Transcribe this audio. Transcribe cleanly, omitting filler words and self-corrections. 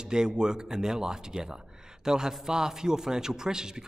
Their work and their life together. They'll have far fewer financial pressures because